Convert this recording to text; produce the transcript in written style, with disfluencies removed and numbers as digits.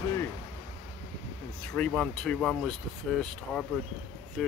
And 3121 was the first hybrid.